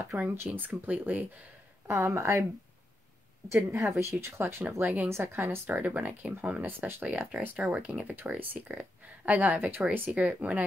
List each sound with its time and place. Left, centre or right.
0.0 s speech: right
1.9 s speech: right
3.7 s speech: right
5.8 s speech: right